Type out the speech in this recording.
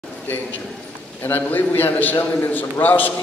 Danger. And I believe we have Assemblyman Zabrowski